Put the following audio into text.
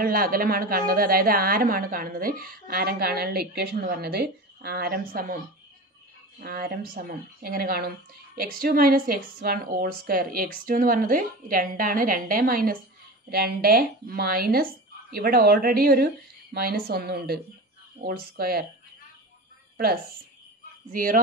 ഉള്ള അകലമാണ് കാണുന്നത്, അതായത് ആരമാണ് കാണുന്നത്. ആരം കാണാനുള്ള ഇക്വേഷൻ എന്ന് പറഞ്ഞത് ആരം സമം എങ്ങനെ കാണും? X2 minus X1 whole square. X2 എന്ന് പറഞ്ഞത് രണ്ടാണ്. രണ്ട് മൈനസ് രണ്ട് മൈനസ്, ഇവിടെ ഓൾറെഡി ഒരു മൈനസ് ഒന്നുണ്ട്, whole square plus zero.